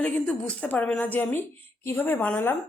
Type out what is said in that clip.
কিন্তু বুঝতে পারবে না যে আমি কিভাবে বানালাম।